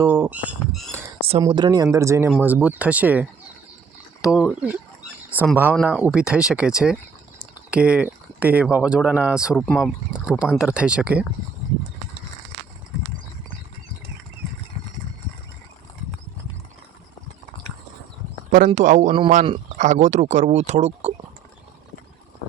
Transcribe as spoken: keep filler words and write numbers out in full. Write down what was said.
સમુદ્રની અંદર જઈને મજબૂત થશે તો સંભાવના ઊભી થઈ શકે છે કે તે વાવાઝોડાના સ્વરૂપમાં રૂપાંતર થઈ શકે. પરંતુ આવું અનુમાન આગોતરું કરવું થોડુંક.